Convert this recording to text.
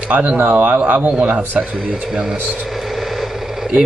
I don't know. I won't want to have sex with you, to be honest.